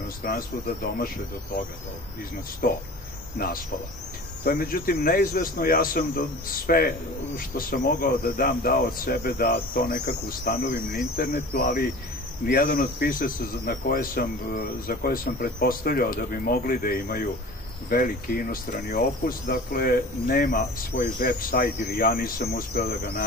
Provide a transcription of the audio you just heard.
Inostranstvu da domaše do toga, do iznad 100 naslova. To je međutim neizvesno, ja sam sve što sam mogao da dam, dao od sebe da to nekako ustanovim na internetu, ali nijedan od pisaca za koje sam pretpostavljao da bi mogli da imaju veliki inostrani opus, dakle, nema svoj web sajt ili ja nisam uspeo da ga nađem.